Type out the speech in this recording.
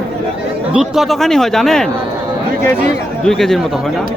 দুধ কতখানি হয় জানেন? 2 কেজি। 2 কেজির মতো হয় না?